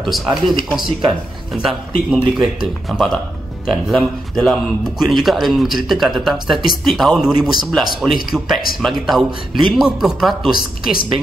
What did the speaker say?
Ada dikongsikan tentang tip membeli kereta. Nampak tak? Kan dalam buku ini juga ada menceritakan tentang statistik tahun 2011 oleh QPEX bagi tahu 50% kes.